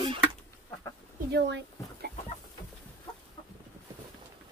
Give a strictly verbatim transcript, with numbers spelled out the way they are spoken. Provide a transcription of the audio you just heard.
You don't like.